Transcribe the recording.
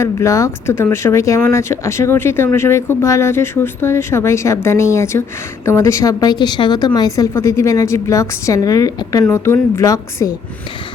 Blogs. তো তোমরা সবাই কেমন আছো? আশা করছি তোমরা সবাই খুব ভালো আছো, সুস্থ আছো, সবাই সাবধানেই আছো। তোমাদের সবাইকে স্বাগত মাইসেলফ অদিতি ব্যানার্জি ব্লগস চ্যানেলের একটা নতুন ব্লগসে।